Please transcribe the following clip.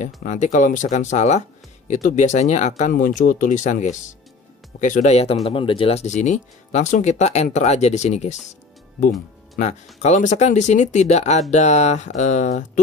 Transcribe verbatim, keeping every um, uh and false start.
Ya, nanti kalau misalkan salah itu biasanya akan muncul tulisan guys. Oke, sudah ya teman-teman, udah jelas di sini. Langsung kita enter aja di sini guys. Boom. Nah, kalau misalkan di sini tidak ada uh,